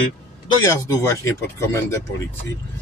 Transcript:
Dojazdu właśnie pod komendę policji.